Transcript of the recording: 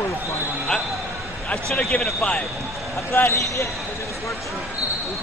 I should have given a 5. I'm glad he did because it was worth it.